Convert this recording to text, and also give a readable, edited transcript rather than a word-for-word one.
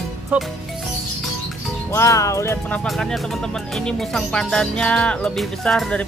Hup. Wow, lihat penampakannya teman-teman. Ini musang pandannya lebih besar dari